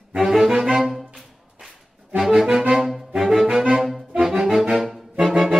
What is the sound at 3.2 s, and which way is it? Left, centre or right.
Music, centre.